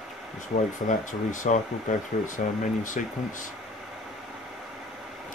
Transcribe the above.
Just wait for that to recycle, go through its menu sequence.